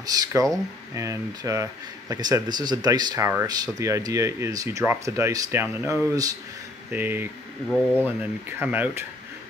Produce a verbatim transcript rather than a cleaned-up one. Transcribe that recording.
Skull, and uh, like I said, this is a dice tower, so the idea is you drop the dice down the nose, they roll and then come out.